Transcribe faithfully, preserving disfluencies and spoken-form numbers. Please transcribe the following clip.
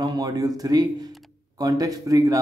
Module three, context free grammar.